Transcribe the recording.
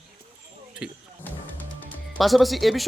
ঠিক আছে। পাশাপাশি এ বিষয়ে।